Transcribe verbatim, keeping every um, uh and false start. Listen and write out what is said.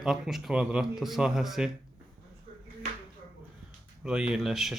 altmış kvadratdır sahəsi. Burada yerləşir.